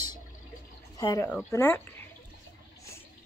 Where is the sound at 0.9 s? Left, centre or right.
Centre.